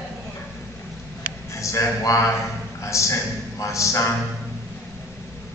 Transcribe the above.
Is that why I sent my son?